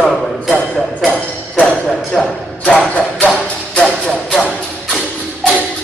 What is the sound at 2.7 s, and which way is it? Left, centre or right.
Music, left.